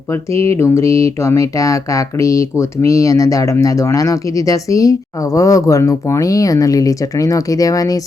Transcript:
ઉપરથી ડુંગળી, ટોમેટા, કાકડી, કોથમીર અને દાડમના દોણા નાખી દીધા છે. હવે ગોળનું પાણી અને લીલી ચટણી નાખી દેવાની.